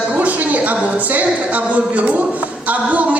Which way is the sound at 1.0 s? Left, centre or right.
Right.